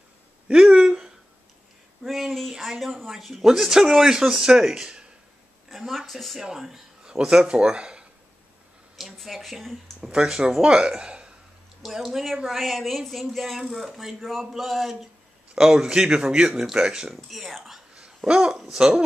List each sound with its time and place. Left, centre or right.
0.5 s a sound: centre
2.0 s a sound: centre
3.4 s speech: centre
5.7 s speech: centre
6.4 s speech: centre
8.9 s a sound: centre
10.0 s speech: centre
11.0 s a sound: centre
11.8 s speech: centre
15.5 s speech: centre
17.1 s speech: centre
17.9 s babbling: centre
18.8 s speech: centre